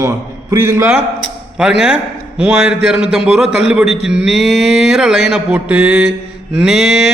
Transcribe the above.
புரியுதுங்களா? பாருங்க, 3250 ரூபா தள்ளுபடிக்கு நேராக லைனை போட்டு.